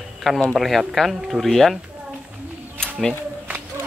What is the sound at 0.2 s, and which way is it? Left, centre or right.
Speech, centre.